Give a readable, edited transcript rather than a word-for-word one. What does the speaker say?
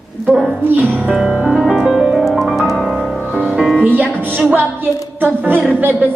Bo nie. Jak przyłapię, to wyrwę bez.